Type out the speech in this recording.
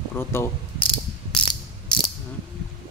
Proto.